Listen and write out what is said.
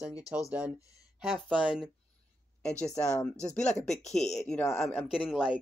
Done, your toes done, have fun, and just be like a big kid. You know, I'm getting like